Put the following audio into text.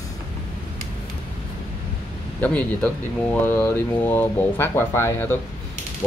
Giống như gì Tuấn đi mua bộ phát wifi hả Tuấn?